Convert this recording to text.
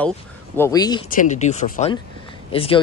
What we tend to do for fun is go